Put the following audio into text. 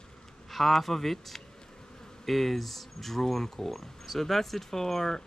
Half of it is drone comb. So that's it for